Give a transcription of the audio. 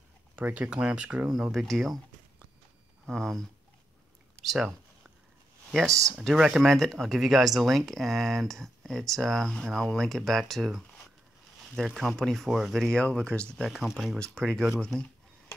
Break your clamp screw, no big deal. So, yes, I do recommend it. I'll give you guys the link, and I'll link it back to their company for a video because that company was pretty good with me.